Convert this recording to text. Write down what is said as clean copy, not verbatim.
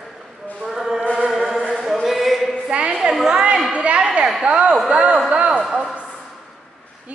Send and run. Get out of there. Go, go, go. Oops.